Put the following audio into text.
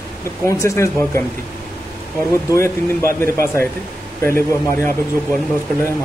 तो कॉन्शियसनेस बहुत कम थी और वो 2 या 3 दिन बाद मेरे पास आए थे। पहले वो हमारे यहाँ पर जो गवर्नमेंट हॉस्पिटल है।